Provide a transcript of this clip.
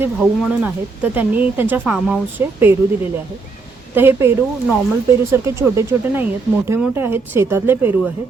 भाऊ म्हणून आहेत, तर त्यांनी त्यांच्या फार्म हाऊसचे पेरू दिलेले आहेत. तर हे पेरू नॉर्मल पेरूसारखे छोटे छोटे नाही आहेत, मोठे मोठे आहेत, शेतातले पेरू आहेत.